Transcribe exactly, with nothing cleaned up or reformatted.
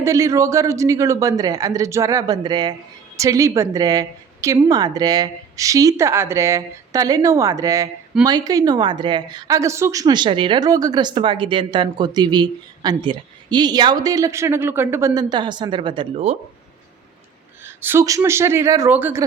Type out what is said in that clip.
ದೇಹದಲ್ಲಿ ರೋಗ ರುಜಿನಗಳು ಬಂದರೆ, ಅಂದರೆ ಜ್ವರ ಬಂದರೆ, ಚಳಿ ಬಂದರೆ, ಕೆಮ್ಮಾದರೆ, ಶೀತ ಆದರೆ, ತಲೆನೋವಾದರೆ, ಮೈಕೈ ನೋವಾದರೆ, ಆಗ ಸೂಕ್ಷ್ಮ ಶರೀರ ರೋಗಗ್ರಸ್ತವಾಗಿದೆ ಅಂತ ಅನ್ಕೋತೀವಿ ಅಂತೀರ. ಈ ಯಾವುದೇ ಲಕ್ಷಣಗಳು ಕಂಡು ಬಂದಂತಹ ಸಂದರ್ಭದಲ್ಲೂ ಸೂಕ್ಷ್ಮ ಶರೀರ ರೋಗಗ್ರಸ್ತ.